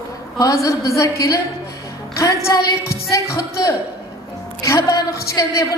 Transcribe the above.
Hozir biza kelib qanchalik quchsak, xuddi Ka'bani quchganday.